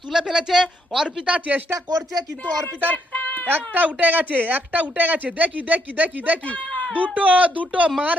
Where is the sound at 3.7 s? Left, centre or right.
Right.